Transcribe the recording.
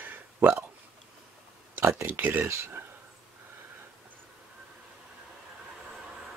Well, I think it is.